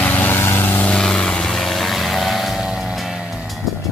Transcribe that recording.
(no speech)